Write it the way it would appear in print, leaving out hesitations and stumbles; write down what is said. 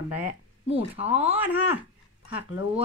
และหมูทอดค่ะ ผักลวก